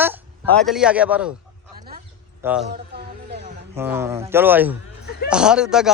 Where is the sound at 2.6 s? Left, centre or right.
Right.